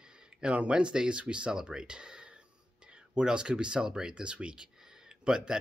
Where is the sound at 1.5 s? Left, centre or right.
Right.